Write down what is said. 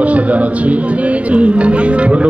জানাচ্ছি।